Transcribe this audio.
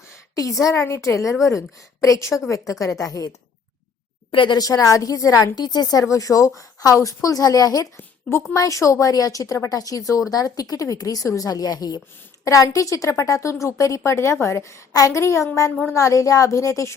Teaser आणि ट्रेलरवरून प्रेक्षक व्यक्त करत आहेत. प्रदर्शनाआधीच रानटीचे सर्व show house full झाले आहेत. बुक माय शोवर या चित्रपटाची जोरदार तिकीट विक्री सुरू झाली आहे. रानटी चित्रपटातून रुपेरी पडद्यावर angry young man म्हणून आलेल्या अभिनेते.